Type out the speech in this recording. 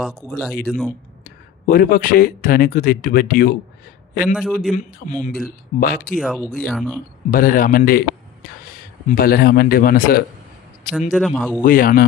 വാക്കുകളായിരുന്നു. ഒരുപക്ഷെ തനിക്ക് തെറ്റുപറ്റിയോ എന്ന ചോദ്യം മുമ്പിൽ ബാക്കിയാവുകയാണ് ബലരാമന്റെ മനസ്സ് ചഞ്ചലമാകുകയാണ്.